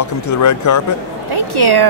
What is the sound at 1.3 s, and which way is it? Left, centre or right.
Speech, right.